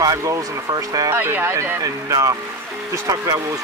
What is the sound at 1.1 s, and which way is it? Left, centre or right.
Speech, right.